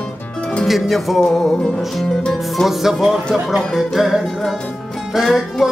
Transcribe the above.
Que a minha voz fosse a voz da própria terra.